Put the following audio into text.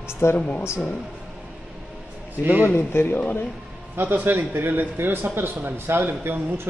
Está hermoso, ¿eh? Y luego el interior, ¿eh? No, todo el interior está personalizado, le metieron mucho.